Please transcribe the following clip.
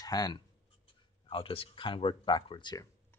10. I'll just kind of work backwards here.